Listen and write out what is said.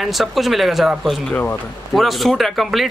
And सब कुछ मिलेगा सर आपको इसमें। क्या बात है। पूरा सूट है, कंप्लीट।